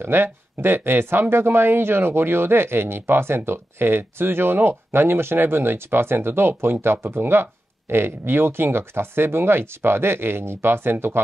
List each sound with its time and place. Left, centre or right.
0.0 s speech: right